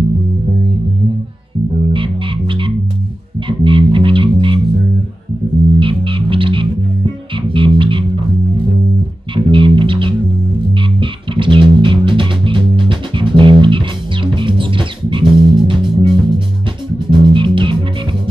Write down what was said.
(no speech)